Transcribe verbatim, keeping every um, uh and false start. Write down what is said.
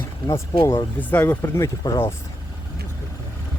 Нацпола, без зайвих предметів, пожалуйста.